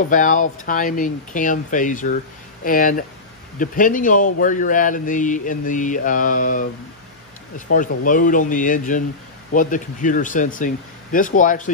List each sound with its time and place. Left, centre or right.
0.1 s a man's voice: left
7.6 s a man's voice: left